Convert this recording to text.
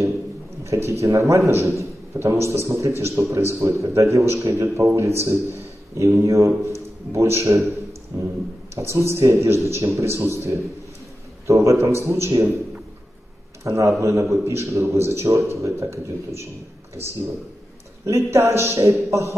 Хотите нормально жить, потому что смотрите, что происходит. Когда девушка идет по улице, и у нее больше отсутствие одежды, чем присутствие, то в этом случае она одной ногой пишет, другой зачеркивает, так идет очень красиво. Летящей.